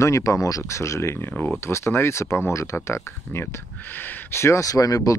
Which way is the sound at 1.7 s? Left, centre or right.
Left.